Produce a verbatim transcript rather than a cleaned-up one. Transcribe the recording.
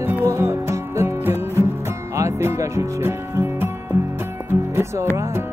Words that kill. I think I should change. It's alright.